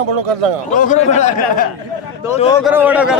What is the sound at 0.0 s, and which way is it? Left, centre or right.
Speech, right.